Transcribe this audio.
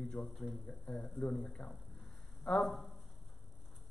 Individual training learning account.